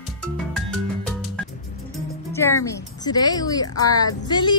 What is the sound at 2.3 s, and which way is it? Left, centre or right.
Music, centre.